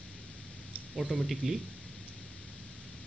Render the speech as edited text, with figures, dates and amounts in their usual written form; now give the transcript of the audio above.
Automatically.